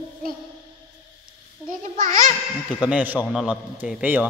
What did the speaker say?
Từ cái mẹ sổ nó lọt thì bây giờ.